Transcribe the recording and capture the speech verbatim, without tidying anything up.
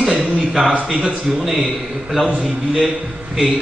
Questa è l'unica spiegazione plausibile che